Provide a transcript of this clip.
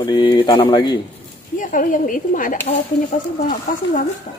Ditanam lagi? Iya, kalau yang itu mah ada, kalau punya pasir, pasir bagus, Pak.